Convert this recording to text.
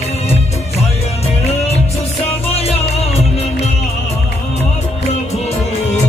పయనించు సమయాన నా ప్రభు.